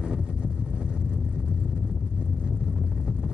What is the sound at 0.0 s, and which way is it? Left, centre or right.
Vehicle, right.